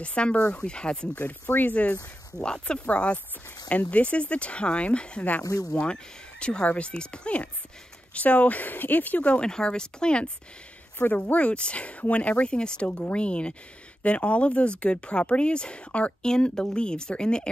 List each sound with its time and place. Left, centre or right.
0.0 s speech: left
1.1 s speech: left
2.3 s speech: centre; by 9.3 s left
9.3 s speech: centre
11.0 s speech: left; by 17.5 s centre